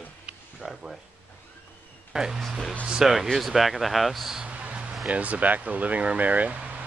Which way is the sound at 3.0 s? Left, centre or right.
Centre.